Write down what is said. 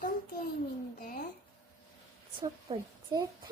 어떤 게임인데? 첫 번째.